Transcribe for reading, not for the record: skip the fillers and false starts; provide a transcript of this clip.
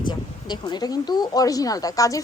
দেখুন, এটা কিন্তু অরিজিনালটা, কাজের।